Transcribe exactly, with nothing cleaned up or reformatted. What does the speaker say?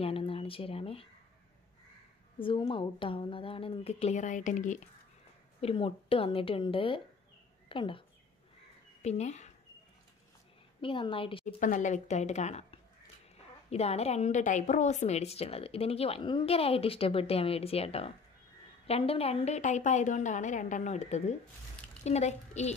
ഞാനൊന്ന് കാണിച്ചു തരാമേ. സൂം ഔട്ടാവുന്നതാണ് നിങ്ങൾക്ക് ക്ലിയർ ആയിട്ട്. എനിക്ക് ഒരു മൊട്ട് വന്നിട്ടുണ്ട് കണ്ടോ. പിന്നെ എനിക്ക് നന്നായിട്ട് ഇപ്പം നല്ല വ്യക്തമായിട്ട് കാണാം. ഇതാണ് രണ്ട് ടൈപ്പ് റോസ് മേടിച്ചിട്ടുള്ളത്. ഇതെനിക്ക് ഭയങ്കരമായിട്ട് ഇഷ്ടപ്പെട്ട് ഞാൻ മേടിച്ചു കേട്ടോ. രണ്ടും രണ്ട് ടൈപ്പ് ആയതുകൊണ്ടാണ് രണ്ടെണ്ണം എടുത്തത്. പിന്നെ ദേ ഈ.